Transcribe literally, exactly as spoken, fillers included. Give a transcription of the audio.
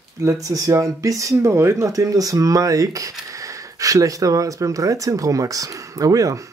Letztes Jahr ein bisschen bereut, nachdem das Mic schlechter war als beim dreizehn Pro Max. Oh ja.